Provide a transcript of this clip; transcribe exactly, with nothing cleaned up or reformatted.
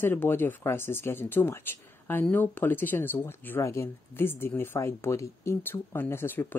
The body of Christ is getting too much, and no politician is worth dragging this dignified body into unnecessary.